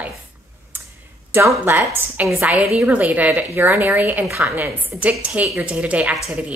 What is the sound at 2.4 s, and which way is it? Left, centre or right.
A woman's voice, right.